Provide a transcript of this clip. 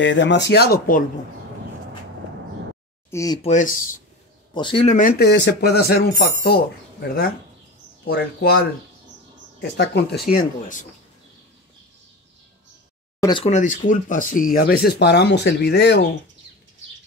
Demasiado polvo. Y pues posiblemente ese pueda ser un factor, ¿verdad?, por el cual está aconteciendo eso. Ofrezco una disculpa si a veces paramos el video.